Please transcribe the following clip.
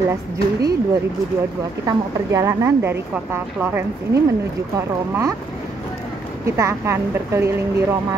Juli 2022. Kita mau perjalanan dari kota Florence ini menuju ke Roma. Kita akan berkeliling di Roma.